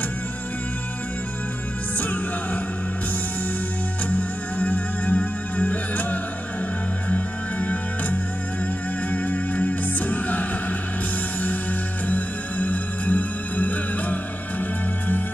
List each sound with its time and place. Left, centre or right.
2.0 s music: left
4.1 s music: left
12.1 s music: left